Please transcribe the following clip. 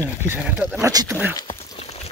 Aquí se ve de machito, pero.